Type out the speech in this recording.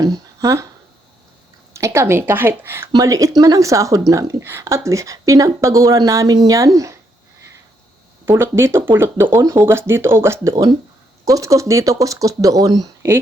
Ha? Ay kami, kahit maliit man ang sahod namin, at least pinagpaguran namin yan. Pulot dito, pulot doon, hugas dito, hugas doon, kuskus dito, kuskus doon. Eh,